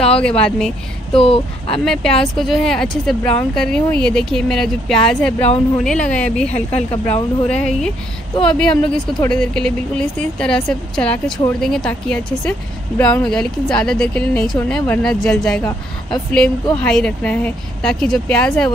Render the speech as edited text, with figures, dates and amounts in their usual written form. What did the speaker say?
पछताओगे बाद में। तो अब मैं प्याज को जो है अच्छे से ब्राउन कर रही हूँ। ये देखिए मेरा जो प्याज है ब्राउन होने लगा है, अभी हल्का हल्का ब्राउन हो रहा है ये। तो अभी हम लोग इसको थोड़ी देर के लिए बिल्कुल इसी तरह से चला के छोड़ देंगे ताकि अच्छे से ब्राउन हो जाए, लेकिन ज़्यादा देर के लिए नहीं छोड़ना है वरना जल जाएगा। और फ्लेम को हाई रखना है ताकि जो प्याज है।